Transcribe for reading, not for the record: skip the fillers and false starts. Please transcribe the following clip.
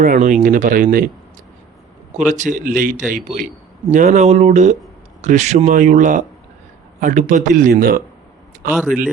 ഇപ്പോഴാണോ ഇങ്ങനെ പറയുന്നേ? കുറച്ച് ലേറ്റായി പോയി. ഞാൻ അവളോട് കൃഷുമായുള്ള അടുപ്പത്തിൽ നിന്ന് ആ.